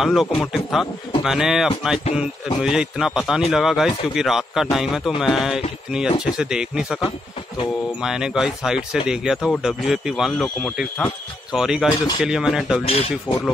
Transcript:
Locomotive था। मैंने अपना मुझे इतना पता नहीं लगा गाइस, क्योंकि रात का टाइम है तो मैं इतनी अच्छे से देख नहीं सका। तो मैंने गाइस साइड से देख लिया था, वो WAP 1 locomotive था। सॉरी गाइस उसके लिए मैंने WAP 4।